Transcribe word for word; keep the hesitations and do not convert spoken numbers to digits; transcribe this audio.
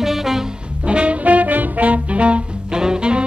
(no speech)